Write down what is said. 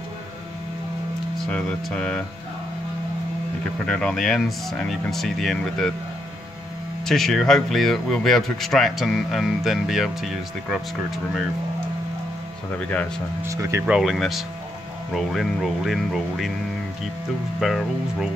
So that you can put it on the ends and you can see the end with the tissue. Hopefully we'll be able to extract and then be able to use the grub screw to remove. So there we go. So I'm just going to keep rolling this. Rolling, rolling, rolling, keep those barrels rolling.